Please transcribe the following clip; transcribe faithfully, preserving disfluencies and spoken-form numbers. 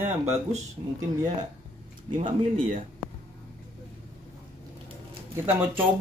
Bagus, mungkin dia lima mili ya. Kita mau coba.